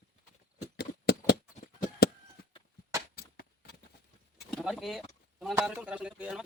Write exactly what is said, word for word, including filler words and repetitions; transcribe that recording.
Mga.